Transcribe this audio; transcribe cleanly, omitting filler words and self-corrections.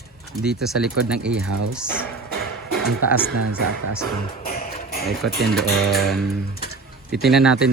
Dito sa likod ng A-house. Ang taas na sa taas ko. Ikot yan doon. Titingnan natin.